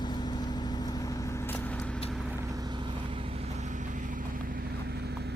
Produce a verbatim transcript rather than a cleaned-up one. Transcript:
(no speech)